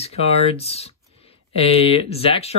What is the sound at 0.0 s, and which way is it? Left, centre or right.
Speech, centre.